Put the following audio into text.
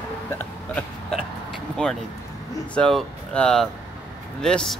Good morning. So this